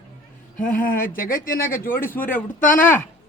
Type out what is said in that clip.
ಜಗತ್ತಿನಾಗ ಜೋಡಿ ಸೂರ್ಯ ಹುಡ್ತಾನ.